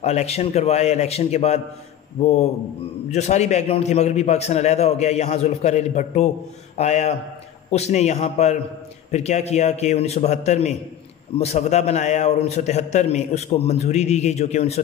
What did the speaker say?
Election करवाए। Election के बाद वो जो सारी बैकग्राउंड थी, मगरबी पाकिस्तान अलहदा हो गया। यहाँ ज़ुल्फ़िकार अली भुट्टो आया, उसने यहाँ पर फिर क्या किया कि 1972 में मुसवदा बनाया और 1973 में उसको मंजूरी दी गई, जो कि उन्नीस।